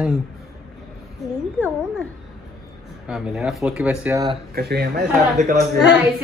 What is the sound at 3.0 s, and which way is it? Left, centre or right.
A woman's voice, centre.